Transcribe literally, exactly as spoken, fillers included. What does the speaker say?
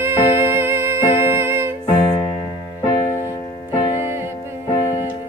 Debes.